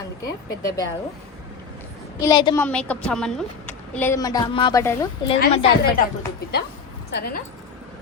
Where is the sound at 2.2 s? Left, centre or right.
Centre.